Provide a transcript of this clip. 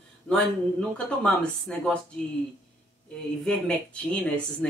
Nós nunca tomamos esse negócio de ivermectina, esses